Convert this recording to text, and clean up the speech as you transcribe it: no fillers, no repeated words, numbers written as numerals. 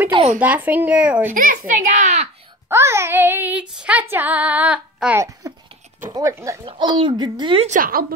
Hold that finger or this finger? Ole, cha-cha. All right.